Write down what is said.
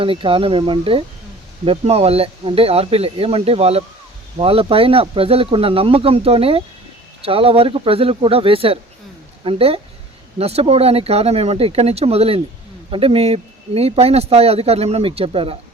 దానికి కారణం ఏమంటే మెప్మా వల్లే, అంటే ఆర్పీలే. ఏమంటే వాళ్ళ పైన ప్రజలకు ఉన్న నమ్మకంతోనే చాలా వరకు ప్రజలు కూడా వేశారు. అంటే నష్టపోవడానికి కారణం ఏమంటే ఇక్కడి నుంచే మొదలైంది. అంటే మీ పైన స్థాయి అధికారులు ఏమైనా మీకు చెప్పారా?